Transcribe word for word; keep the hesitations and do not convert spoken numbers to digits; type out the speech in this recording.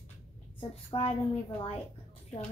Subscribe and leave a like if you haven't.